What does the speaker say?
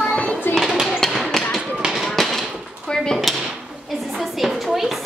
So you can put it back in the basket if you want. Corbin, is this a safe choice?